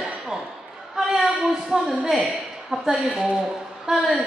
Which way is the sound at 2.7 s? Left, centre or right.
Right.